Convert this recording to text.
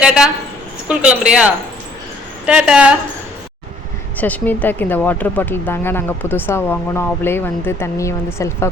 Tata, school கிளம்புறியா? Tata. சஷ்மிதாக்கு இந்த water bottle தாங்க நாங்கள் புதுசாக வாங்கினோம். அவளே வந்து தண்ணியை வந்து செல்ஃபாக.